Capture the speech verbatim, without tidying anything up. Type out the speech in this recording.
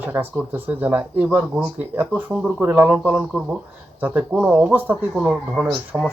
কাজ করতেছে যে না, এবার গরুকে এত সুন্দর করে লালন পালন করব যাতে কোনো অবস্থাতেই কোনো ধরনের সমস্যা।